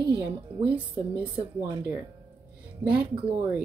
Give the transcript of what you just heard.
Him with submissive wonder. That glory.